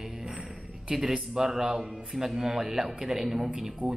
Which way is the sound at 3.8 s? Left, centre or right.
Right.